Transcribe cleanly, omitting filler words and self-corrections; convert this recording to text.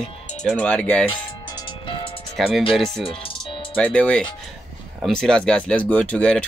Don't worry guys, it's coming very soon. By the way, I'm serious guys, let's go together.